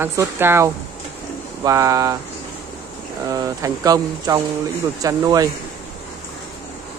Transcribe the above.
Năng suất cao và thành công trong lĩnh vực chăn nuôi.